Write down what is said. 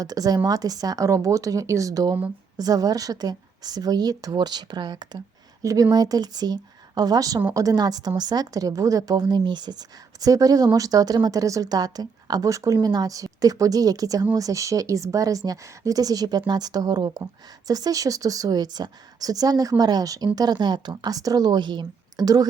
Займатися роботою із дому, завершити свої творчі проекти. Любі мої тельці, у вашому 11 секторі буде повний місяць. В цей період ви можете отримати результати або ж кульмінацію тих подій, які тягнулися ще із березня 2015 року. Це все, що стосується соціальних мереж, інтернету, астрології. Другий